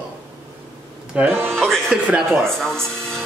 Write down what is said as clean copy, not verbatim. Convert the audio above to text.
Okay? Okay. Stick for that part. Sounds.